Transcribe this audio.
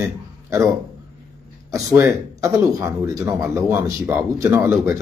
အဲ့တော့ အစွဲအဲ့လိုဟာမျိုးတွေ ကျွန်တော်မှလုံးဝမရှိပါဘူး။ ကျွန်တော်အလုပ်ပဲ။